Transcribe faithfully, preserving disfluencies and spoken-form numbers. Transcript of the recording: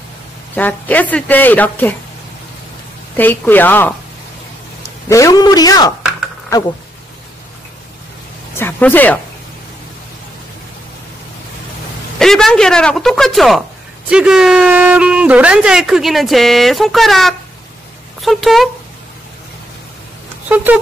자, 깼을 때 이렇게 돼 있고요. 내용물이요. 아이고. 자, 보세요. 일반 계란하고 똑같죠? 지금 노란자의 크기는 제 손가락, 손톱? 손톱.